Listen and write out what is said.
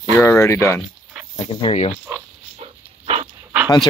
You're already done. I can hear you. Hunter.